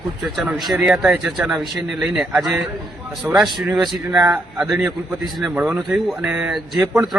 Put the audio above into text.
ખૂબ ચર્ચાનો વિષય રહ્યા હતા. એ ચર્ચાના વિષયને લઈને આજે સૌરાષ્ટ્ર યુનિવર્સિટીના આદરણીય કુલપતિશ્રીને મળવાનું થયું અને જે પણ ત્રણ